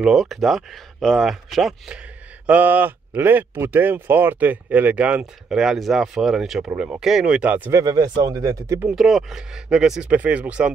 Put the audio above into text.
Loc, da? Așa. Le putem foarte elegant realiza fără nicio problemă. Ok? Nu uitați, www.soundidentity.ro, ne găsiți pe Facebook Sound.